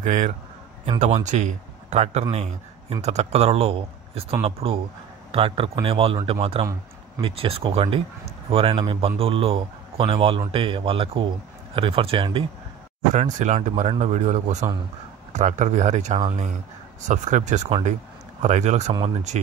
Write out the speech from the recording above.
Gear. ఇంత మంచి ట్రాక్టర్ని ఇంత తక్కువ ధరలో ఇస్తున్నప్పుడు ట్రాక్టర్ కొనేవాళ్ళు ఉంటే మాత్రం మిస్ చేసుకోకండి. ఎవరైనా మీ బంధువుల్లో కొనేవాళ్ళు ఉంటే వాళ్లకు రిఫర్ చేయండి. ఫ్రెండ్స్, ఇలాంటి మరెన్నో వీడియోల కోసం ట్రాక్టర్ విహారీ ఛానల్ని సబ్స్క్రైబ్ చేసుకోండి. రైతులకు సంబంధించి.